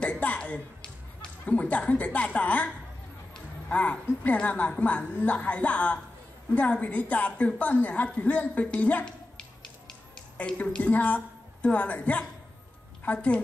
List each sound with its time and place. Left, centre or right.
0.0 s music: left
1.4 s a woman's voice: centre
10.3 s a woman's voice: centre